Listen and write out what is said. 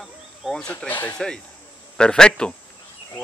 1136. Perfecto.